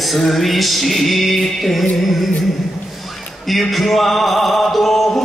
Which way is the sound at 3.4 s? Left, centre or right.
Centre.